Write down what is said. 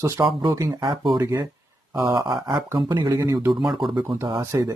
So stock broking app ಅವರಿಗೆ, app ಕಂಪನಿಗಳಿಗೆ ನೀವು ದುಡ್ಡು ಮಾಡ್ಕೊಡ್ಬೇಕು ಅಂತ ಆಸೆ ಇದೆ.